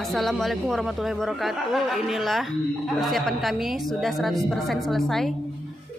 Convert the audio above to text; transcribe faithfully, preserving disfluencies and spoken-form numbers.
Assalamualaikum warahmatullahi wabarakatuh. Inilah persiapan kami sudah seratus persen selesai.